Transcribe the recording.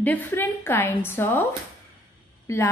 Different kinds of plants.